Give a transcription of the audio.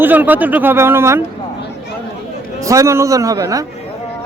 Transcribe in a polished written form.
ওজন কতটুকু হবে অনুমান? 6 মণ ওজন হবে না?